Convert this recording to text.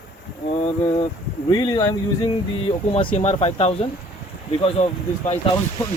और really I am using the Okuma CMR 5000 because of this 5000.